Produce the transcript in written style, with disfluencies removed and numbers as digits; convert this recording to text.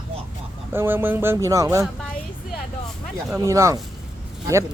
เบิ่งเบิ่งเบิ่งเบิ่งพี่น้องเบิ่ง ใบเสื้อดอกมัน เบิ่งพี่น้องเฮ็ด